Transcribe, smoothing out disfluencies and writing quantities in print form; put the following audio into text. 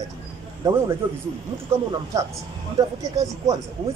Na wewe unajua vizuri, mtu kama unamtax, mtafutie kazi kwanza. Huwezi.